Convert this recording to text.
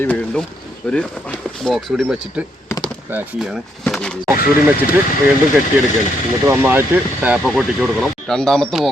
വീണ്ടും ഒരു ബോക്സ് കൂടി വെച്ചിട്ട് പാക്ക് ചെയ്യാണ്. ബോക്സ് കൂടി വെച്ചിട്ട് വീണ്ടും കെട്ടിയെടുക്കുകയാണ്. എന്നിട്ട് നന്നായിട്ട് ടാപ്പൊക്കെ ഒട്ടിച്ചു കൊടുക്കണം. രണ്ടാമത്തെ.